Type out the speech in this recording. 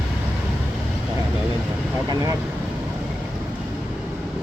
เดี๋ยวเล่นครับเอากันนะครับ